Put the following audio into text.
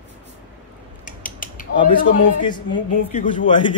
अब इसको मूव की खुशबू आएगी।